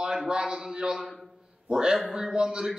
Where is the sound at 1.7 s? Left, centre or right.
Centre.